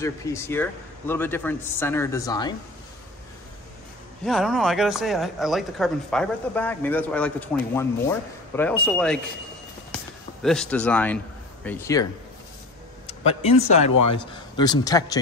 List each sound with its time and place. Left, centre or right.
0.0 s a man's voice: centre
4.2 s speech: centre
10.4 s a man's voice: centre
13.2 s a man's voice: centre